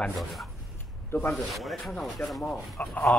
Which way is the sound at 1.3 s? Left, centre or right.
Centre.